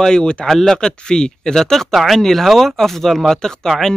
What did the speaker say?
وتعلقت فيه. إذا تقطع عني الهواء أفضل ما تقطع عني.